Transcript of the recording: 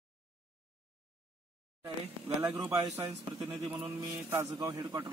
वेलाग्रो bioscience प्रतिनिधी म्हणून मी Tasgaon headquarter.